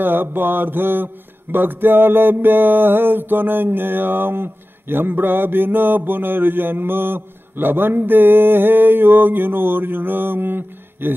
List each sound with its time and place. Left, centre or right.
0.0 s mantra: right